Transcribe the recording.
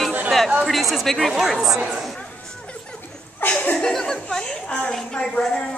That produces big rewards. My brother-in-law.